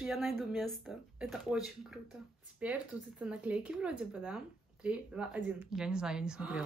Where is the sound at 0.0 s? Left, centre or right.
Centre.